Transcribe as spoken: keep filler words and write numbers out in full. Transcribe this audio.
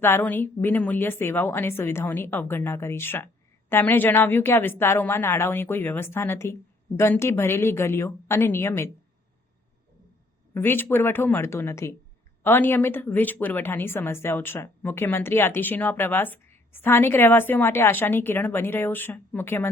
વિસ્તારોની બિનમૂલ્ય સેવાઓ અને સુવિધાઓની અવગણના કરી છે. તેમણે જણાવ્યું કે આ વિસ્તારોમાં નાળાઓની કોઈ વ્યવસ્થા નથી, ગંદકી ભરેલી ગલીઓ અને નિયમિત વીજ પુરવઠો મળતો નથી. અનિયમિત વીજ પુરવઠાની સમસ્યાઓ છે. મુખ્યમંત્રી આતિશીનો આ પ્રવાસ સ્થાનિક રહેવાસીઓ માટે આશાની કિરણ બની રહ્યો છે. મુખ્યમંત્રી.